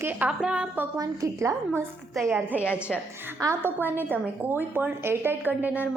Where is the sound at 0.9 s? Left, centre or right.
Right.